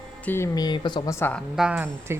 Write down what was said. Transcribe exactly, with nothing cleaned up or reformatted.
ที่มีผสมผสานด้านเทค